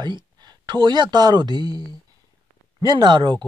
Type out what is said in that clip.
ထိုအရပ်သားတို့သည် မျက်နှာတော်က